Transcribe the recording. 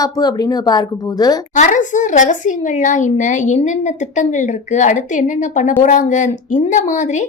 அப்படின்னு பார்க்கும்போது அரசு ரகசியங்கள்லாம் என்ன, என்னென்ன திட்டங்கள் இருக்கு, அடுத்து என்னென்ன பண்ண போறாங்க, இந்த மாதிரி.